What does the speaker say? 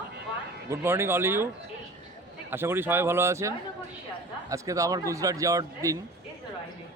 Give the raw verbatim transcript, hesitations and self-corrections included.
Good morning all you. আশা করি সবাই ভালো আছেন। আজকে তো আমার গুজরাট যাওয়ার দিন।